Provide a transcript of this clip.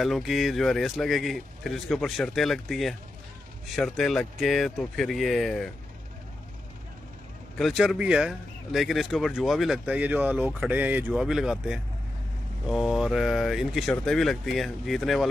बैलों की जो है रेस लगेगी, फिर इसके ऊपर शर्तें लगती हैं, शर्तें लग के तो फिर ये कल्चर भी है, लेकिन इसके ऊपर जुआ भी लगता है। ये जो लोग खड़े हैं ये जुआ भी लगाते हैं और इनकी शर्तें भी लगती हैं, जीतने वाला।